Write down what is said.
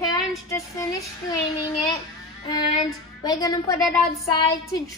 Parents just finished straining it, and we're gonna put it outside to